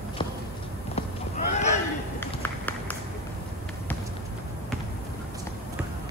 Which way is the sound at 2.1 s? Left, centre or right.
Centre.